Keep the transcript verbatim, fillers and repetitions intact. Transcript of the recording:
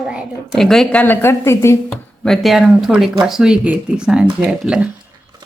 એ ગઈકાલે કરતી હતી, પણ ત્યારે હું થોડીક વાર સૂઈ ગઈ હતી સાંજે એટલે.